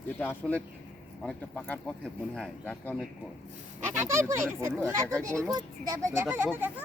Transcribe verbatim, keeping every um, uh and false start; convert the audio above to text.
এটা আসলে অনেকটা পাকার পথে মনে হয়, যার কারণে ক- এখান থেকে একা একাই পড়ে গেছে। ধরে পড়লো, একা একাই পড়লো। তো এটা খুব দেখো দেখো দেখো।